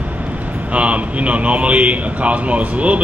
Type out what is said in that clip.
You know, normally a Cosmo is a little bit